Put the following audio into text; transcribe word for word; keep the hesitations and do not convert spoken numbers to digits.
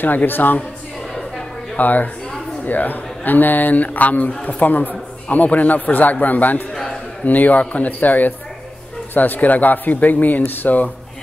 A good song. Uh, yeah. And then I'm performing, I'm opening up for Zac Brown Band in New York on the thirtieth. So that's good. I got a few big meetings, so.